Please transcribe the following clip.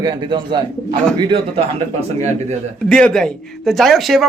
Guarantee দেওয়া যায়, আবার ভিডিও তো 100% গ্যারান্টি দিয়ে দেয়। দিয়ে দেয়। তো যাই হোক, সে।